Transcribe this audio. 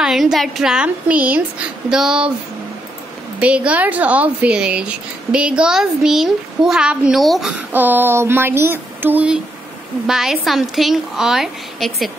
That tramp means the beggars of village. Beggars mean who have no money to buy something or etc.